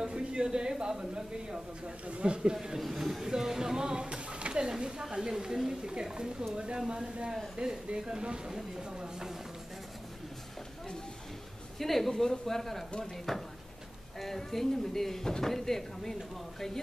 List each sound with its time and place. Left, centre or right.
0.0 s speech: right
2.0 s speech: right
2.5 s a woman's voice: centre
11.8 s speech: centre
15.2 s speech: left